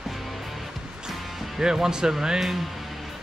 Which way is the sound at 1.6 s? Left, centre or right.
Centre.